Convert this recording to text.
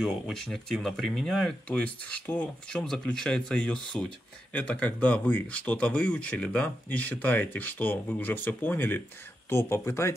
Очень активно применяют. То есть, в чем заключается ее суть? Это когда вы что-то выучили, да, и считаете, что вы уже все поняли, то попытайтесь.